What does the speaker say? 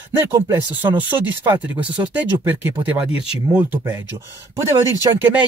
Nel complesso sono soddisfatto di questo sorteggio perché poteva dirci molto peggio, poteva dirci anche meglio.